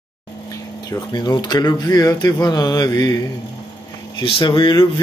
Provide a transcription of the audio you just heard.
Трехминутка любви от Ивана Нави. Часовые любви.